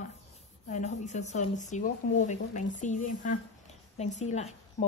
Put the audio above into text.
Đây, nó hơi bị sờn sờn một xíu, các mua về các đánh xi với em ha. Đánh xi lại. Màu.